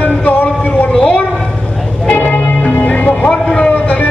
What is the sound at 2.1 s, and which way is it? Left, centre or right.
Music, left.